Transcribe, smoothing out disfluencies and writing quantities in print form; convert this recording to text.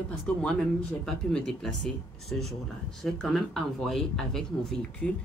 Parce que moi-même, je n'ai pas pu me déplacer ce jour-là. J'ai quand même envoyé avec mon véhicule.